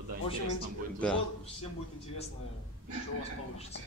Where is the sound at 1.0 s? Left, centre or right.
Centre.